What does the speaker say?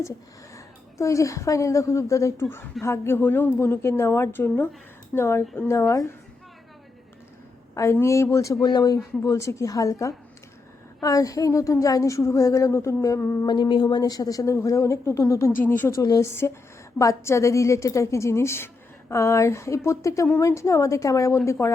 তো এই যে ফাইনাল দেখো রূপদাদা একটু ভাগ্যে হলেও বনুকে নেওয়ার জন্য নেওয়ার আর নিয়েই বলছে, বললাম ওই বলছে কি হালকা। আর এই নতুন জার্নি শুরু হয়ে গেল, নতুন মানে মেহমানের সাথে সাথে ঘরে অনেক নতুন নতুন জিনিসও চলে এসছে, বাচ্চাদের রিলেটেড আর কি জিনিস। আর এই প্রত্যেকটা মুমেন্ট না আমাদের ক্যামেরাবন্দি করা।